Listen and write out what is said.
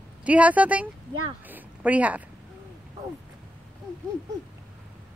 Do you have something? Yeah. What do you have?